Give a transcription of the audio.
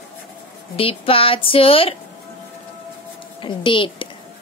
Departure date.